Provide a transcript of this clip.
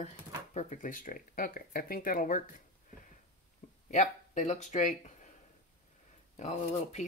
Perfectly straight. Okay, I think that'll work. Yep, they look straight. All the little pieces.